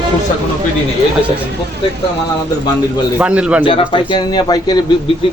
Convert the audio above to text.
খুচরা কোনো পেডি নেই। এই যে দেখেন, প্রত্যেকটা মাল আমাদের bundle bundle. Bundle bundle, যারা পাইকারি নিয়ে পাইকারি বিক্রি।